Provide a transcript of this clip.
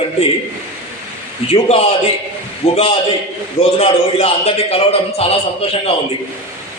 ఉగాది రోజునాడు ఇలా అందరినీ కలవడం చాలా సంతోషంగా ఉంది.